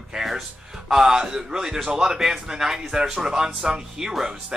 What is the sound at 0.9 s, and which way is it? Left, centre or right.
Speech, centre.